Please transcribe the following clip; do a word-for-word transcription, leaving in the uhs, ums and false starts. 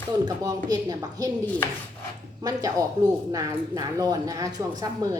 ต้นกระบองเพชรเนี่ยบักเฮนดี้เนี่ย มันจะออกลูกหนาหนาร้อนนะคะ ช่วง summer.